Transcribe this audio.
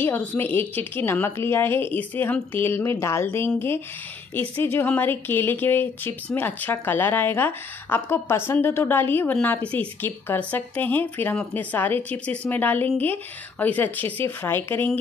और उसमें एक चुटकी नमक लिया है। इसे हम तेल में डाल देंगे। इससे जो हमारे केले के चिप्स में अच्छा कलर आएगा। आपको पसंद हो तो डालिए, वरना आप इसे स्किप कर सकते हैं। फिर हम अपने सारे चिप्स इसमें डालेंगे और इसे अच्छे से फ्राई करेंगे।